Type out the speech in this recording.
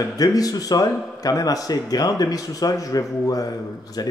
Un demi-sous-sol, quand même assez grand demi-sous-sol. Vous allez